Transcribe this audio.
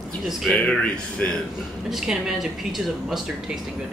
Very thin. I just can't imagine peaches and mustard tasting good.